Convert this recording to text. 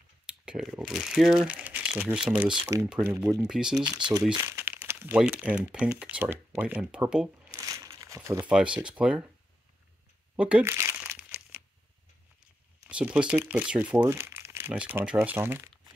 Okay, over here. So here's some of the screen printed wooden pieces. So these white and pink, sorry, white and purple for the 5-6 player. Look good. Simplistic, but straightforward. Nice contrast on them.